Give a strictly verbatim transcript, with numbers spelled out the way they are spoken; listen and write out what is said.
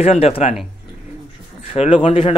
দেখতরা নি, শরীরের কন্ডিশনটা।